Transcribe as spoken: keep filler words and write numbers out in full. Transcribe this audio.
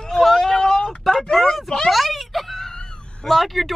Oh, Baboons bite! Lock your door.